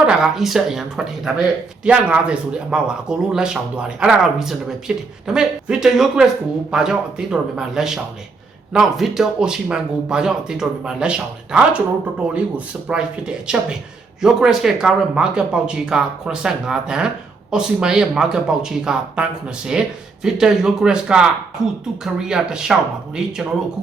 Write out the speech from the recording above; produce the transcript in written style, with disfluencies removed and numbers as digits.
တာက Isak အရမ်းထွက်တယ်ဒါပေမဲ့150ဆိုတဲ့အမောက်ကအကုန်လုံးလက်ရှောင်သွားတယ်အဲ့ဒါက reasonable ဖြစ်တယ်ဒါပေမဲ့ Victor Gyökeres ကိုဘာကြောင့်အသင်းတော်များများလက်ရှောင်လဲ။နောက် Victor Osimhen ကိုဘာကြောင့်အသင်းတော်များများလက်ရှောင်လဲ။ဒါကကျွန်တော်တို့တော်တော်လေးကို surprise ဖြစ်တဲ့အချက်ပဲ။ Gyökeres ရဲ့ current market ပေါက်ကြေးက85သန်း၊ Osimhen ရဲ့ market ပေါက်ကြေးကသန်း80။ Victor Gyökeres ကအခုသူ့ career တစ်လျှောက်မှာပေါ့လေကျွန်တော်တို့အခု